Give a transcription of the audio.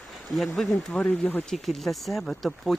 Якби він творив його тільки для себе, то